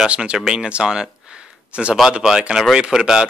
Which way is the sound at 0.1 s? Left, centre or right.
Right.